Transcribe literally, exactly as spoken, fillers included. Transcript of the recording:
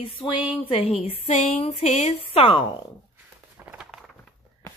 Swings and he sings his song.